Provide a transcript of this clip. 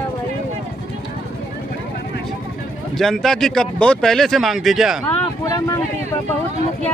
जनता की कब बहुत पहले से मांग थी क्या? हाँ, पूरा मांग थी, बहुत मुखिया।